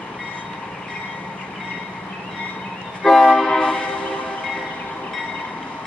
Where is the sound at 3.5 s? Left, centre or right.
Left.